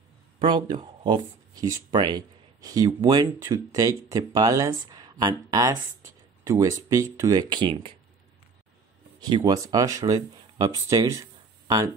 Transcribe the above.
Proud of his prey, he went to take the palace and asked to speak to the king. He was ushered upstairs and